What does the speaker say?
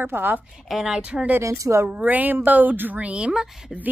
Off and I turned it into a rainbow dream.